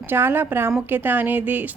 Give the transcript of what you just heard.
చాలా ప్రాముఖ్యత అనేది.